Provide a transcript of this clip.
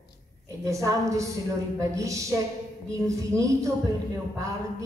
E De Santis lo ribadisce, l'infinito per Leopardi.